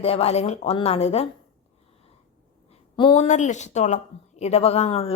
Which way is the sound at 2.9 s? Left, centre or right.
Left.